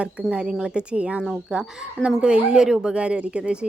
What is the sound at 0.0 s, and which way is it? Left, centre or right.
Speech, right.